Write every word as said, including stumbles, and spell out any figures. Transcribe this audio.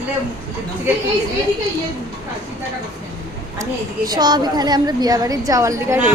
সব এখানে আমরা বিয়া বাড়ির যাওয়ার লিগা।